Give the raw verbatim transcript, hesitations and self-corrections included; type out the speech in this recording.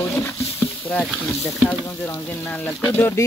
ପୁରା ଦେଖାଯାଉଛି ରଙ୍ଗୀନ ନାନ। ତୁ।